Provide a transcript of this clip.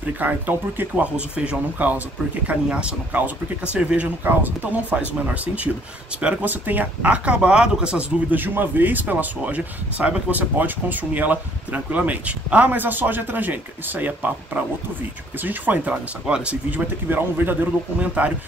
Explicar então por que que o arroz e o feijão não causa, por que que a linhaça não causa, por que que a cerveja não causa. Então não faz o menor sentido. Espero que você tenha acabado com essas dúvidas de uma vez pela soja. Saiba que você pode consumir ela tranquilamente. Ah, mas a soja é transgênica. Isso aí é papo para outro vídeo, porque se a gente for entrar nisso agora, esse vídeo vai ter que virar um verdadeiro documentário.